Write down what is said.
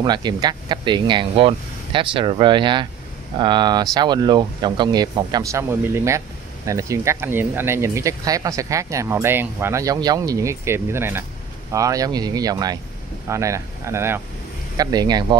Cũng là kìm cắt cách điện 1000V, thép CRV ha, 6 inch luôn, dòng công nghiệp 160 mm. Này là chuyên cắt, anh em nhìn cái chất thép nó sẽ khác nha, màu đen và nó giống giống như những cái kìm như thế này nè. Đó, nó giống như những cái dòng này. Đó, đây nè, anh này thấy không? Cách điện 1000V.